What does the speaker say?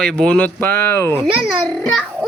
Ay, bunot pa oh. Ala, nara.